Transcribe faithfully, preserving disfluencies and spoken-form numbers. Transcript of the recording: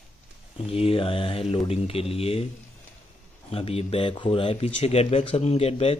ये आया है लोडिंग के लिए। अब ये बैक हो रहा है पीछे, get back Sargun, get back.